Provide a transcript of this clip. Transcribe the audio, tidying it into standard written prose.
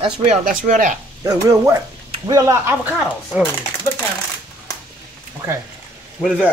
That's real. That's real that. That's real what? Real avocados. Oh. Look, Tanner. Okay. What is that?